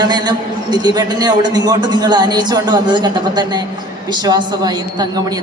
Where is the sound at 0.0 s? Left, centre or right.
Centre.